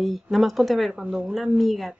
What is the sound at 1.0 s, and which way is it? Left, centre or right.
Speech, right.